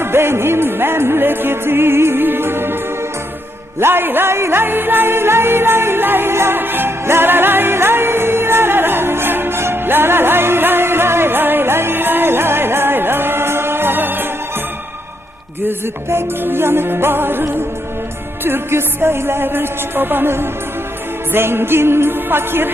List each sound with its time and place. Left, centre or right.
0.0 s music: right
3.8 s music: right
16.0 s music: right